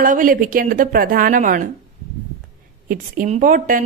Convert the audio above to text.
അളവ് ലഭിക്കേണ്ടത് പ്രധാനമാണ്. It's important.